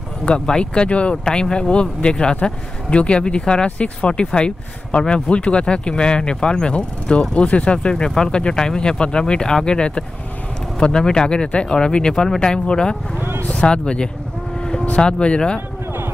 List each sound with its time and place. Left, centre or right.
0.2 s speech: centre
13.2 s speech: right
13.5 s speech: left